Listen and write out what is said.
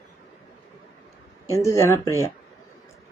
ಎಂದು ಜನಪ್ರಿಯ.